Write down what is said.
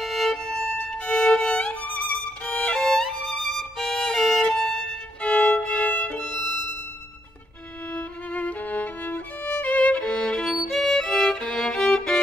(no speech)